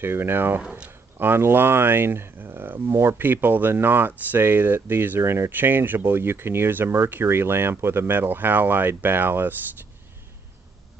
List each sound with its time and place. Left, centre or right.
0.0 s speech: right
0.6 s speech: centre
1.1 s speech: right